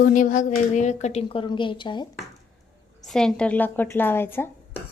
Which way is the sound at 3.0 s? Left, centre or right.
Centre.